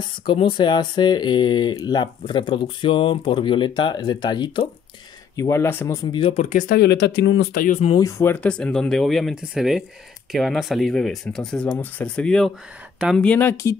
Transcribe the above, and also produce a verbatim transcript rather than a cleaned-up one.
Cómo se hace eh, la reproducción por violeta de tallito. Igual hacemos un video porque esta violeta tiene unos tallos muy fuertes en donde obviamente se ve que van a salir bebés. Entonces vamos a hacer ese video. También aquí.